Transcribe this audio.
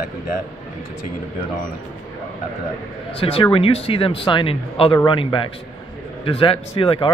Exactly that, and continue to build on after that. Syncere, when you see them signing other running backs, does that feel like, all